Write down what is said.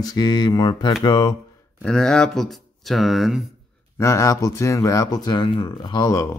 Ski, Morpeko, and an Appletun. Not Appleton, but Appletun Hollow.